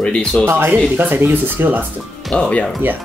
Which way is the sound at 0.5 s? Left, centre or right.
Right.